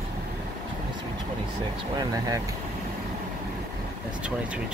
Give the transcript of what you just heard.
2326. Where in the heck is 23?